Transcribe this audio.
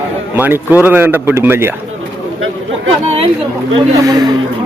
മണിക്കൂർ നീണ്ട പിടിമലിയ.